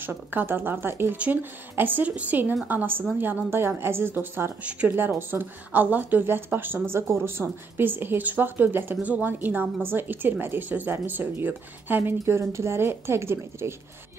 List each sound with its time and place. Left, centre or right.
0.0 s speech: right
1.1 s a woman's voice: right
4.6 s speech: centre
4.9 s speech: right